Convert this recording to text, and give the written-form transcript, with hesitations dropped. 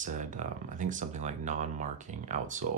Said, I think something like non-marking outsole.